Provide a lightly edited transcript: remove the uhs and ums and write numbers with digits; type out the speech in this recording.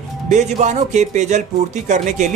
बेजुबानों के पेयजल पूर्ति करने के